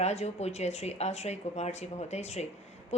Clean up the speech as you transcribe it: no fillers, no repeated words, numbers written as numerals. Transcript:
રાજુ, પૂજ્ય શ્રી આશ્રય કુમારજી મહોદય શ્રી.